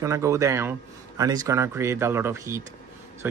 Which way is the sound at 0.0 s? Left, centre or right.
Centre.